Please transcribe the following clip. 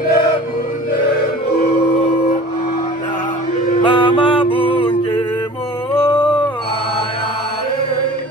Mama bụ nke m.